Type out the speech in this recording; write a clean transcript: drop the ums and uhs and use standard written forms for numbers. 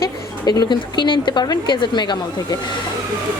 এগুলো কিন্তু কিনে নিতে পারবেন কেজেট মেগামল থেকে।